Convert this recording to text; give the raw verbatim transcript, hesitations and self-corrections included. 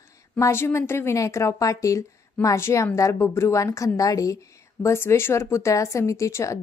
माजी मंत्री विनायकराव पाटील, माजी आमदार बब्रुवान खंदाडे, बसवेश्वर पुतळा समितीचे.